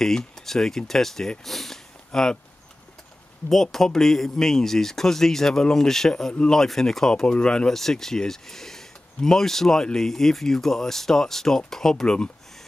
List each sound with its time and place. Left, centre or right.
0.0 s speech: centre
3.7 s speech: centre
6.3 s speech: centre
6.6 s speech: centre
7.7 s speech: centre